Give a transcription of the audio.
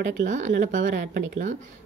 ப்ராடக்ட்லாம் அதனால் power add பண்ணிக்கலாம்.